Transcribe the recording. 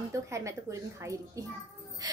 तो खैर मैं तो पूरे दिन खा ही रही थी।